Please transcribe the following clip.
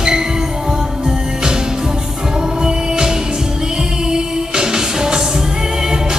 You wonder you could fool me easily. So sleep.